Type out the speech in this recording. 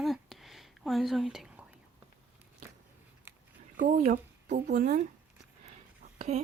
완성이 된 거예요. 그리고 옆부분은 이렇게.